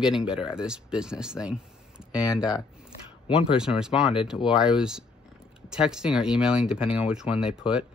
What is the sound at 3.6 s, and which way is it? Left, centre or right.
Speech, centre.